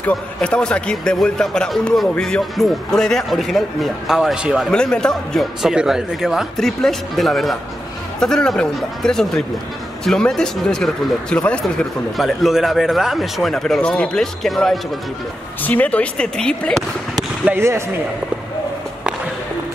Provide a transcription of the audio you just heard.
Estamos aquí de vuelta para un nuevo vídeo. No, una idea original mía. Ah, vale, sí, vale. Me lo he inventado yo. Sí, a ver, ¿de qué va? Triples de la verdad. Te hacen una pregunta, tienes un triple. Si lo metes, no tienes que responder. Si lo fallas, tienes que responder. Vale, lo de la verdad me suena, pero los triples, ¿quién no lo ha hecho con triple? Si meto este triple, la idea es mía.